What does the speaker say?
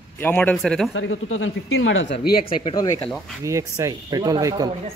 ಯಾವ model sir ಇದು? Sir, ಇದು 2015 model sir, VXI petrol vehicle. VXI petrol vehicle.